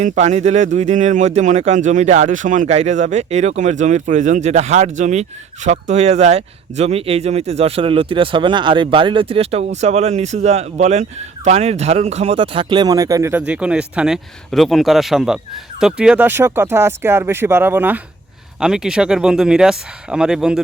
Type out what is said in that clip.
পানি দিলে 2 দিনের মধ্যে মনে করেন জমিটা আড়ু সমান গাইরে যাবে, এরকমের জমির প্রয়োজন, যেটা হার্ড জমি, শক্ত হয়ে যায় জমি। এই জমিতে যশোরের লতিরাজ হবে না। আর এই বাড়ি লতিরাজটা উঁচা বলেন নিচু যা বলেন, পানির ধারণ ক্ষমতা থাকলে মনে করেন এটা যে কোনো স্থানে রোপণ করা সম্ভব। তো প্রিয় দর্শক, কথা আজকে আর বেশি বাড়াবো না। আমি কৃষকের বন্ধু মিরাজ, আমার এই বন্ধু।